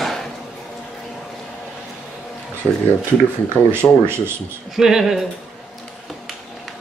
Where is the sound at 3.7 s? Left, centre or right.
Right.